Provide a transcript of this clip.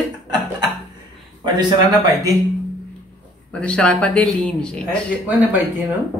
Vai deixar lá na Baidê. Vou deixar lá com a Adeline, gente. É, mas não é Baidê, não?